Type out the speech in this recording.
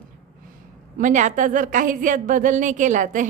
म्हणजे आता जर काहीच यात बदल नाही केला तर.